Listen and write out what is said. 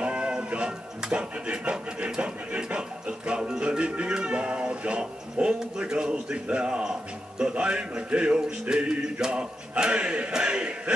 Raja, buckety, buckety, buckety, buck, as proud as an Indian Raja. All the girls declare that I'm a gay old stager. Hey, hey!